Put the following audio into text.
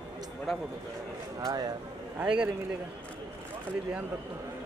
बड़ा फोटो। हाँ यार। आएगा रे, मिलेगा, खाली ध्यान रखो।